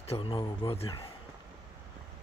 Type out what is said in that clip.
Novu godinu.